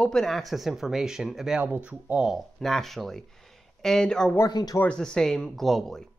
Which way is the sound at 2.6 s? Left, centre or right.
Centre.